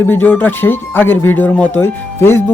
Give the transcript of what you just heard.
ভিডিওটা সেই আগের ভিডিওর মতোই ফেসবুক।